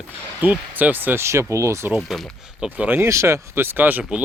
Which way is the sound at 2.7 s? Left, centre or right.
Right.